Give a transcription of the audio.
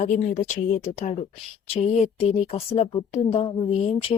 మీద చెయ్యి ఎత్తుతాడు. చెయ్యి ఎత్తి, నీకు అసలు బుద్ధుందా? నువ్వేం